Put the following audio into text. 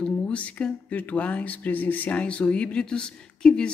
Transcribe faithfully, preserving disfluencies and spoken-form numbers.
Música, virtuais, presenciais ou híbridos, que visam